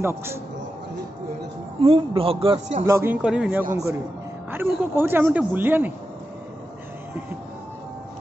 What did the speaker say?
ନକ୍ସ। ମୁଁ blogger, blogging କରିବିନି ଆଉ କ'ଣ କରିବି? ଆରେ ମୁଁ କ'ଣ କହୁଛି, ଆମେ ଟିକେ ବୁଲିବାନି?